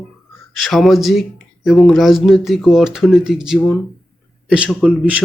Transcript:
সামাজিক এবং রাজনৈতিক ও অর্থনৈতিক জীবন, এ সকল বিষয়।